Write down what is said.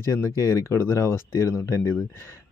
ചെന്ന് കയറി കൊടുത്തൊരവസ്ഥയായിരുന്നു കേട്ടോ എന്റേത്.